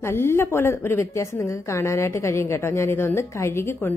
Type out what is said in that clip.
നല്ല പോലെ ഒരു വ്യത്യാസം നിങ്ങൾക്ക് കാണാനായിട്ട് കഴിയും കേട്ടോ. ഞാനിതൊന്ന് കഴുകി.